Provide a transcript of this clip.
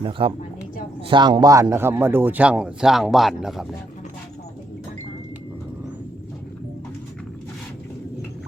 นะครับ สร้างบ้านนะครับ มาดูช่างสร้างบ้านนะครับเนี่ย ทำต่อไปอีกนะคะ